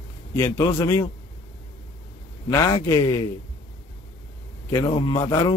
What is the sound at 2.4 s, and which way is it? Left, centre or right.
Speech, centre.